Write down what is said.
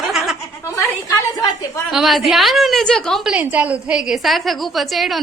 અમારે ઈ કાલે જ વાત થઈ, પરમ અમાર ધ્યાન ને જો કમ્પ્લેન ચાલુ થઈ ગઈ. સાર્થક ઉપર ચડ્યો.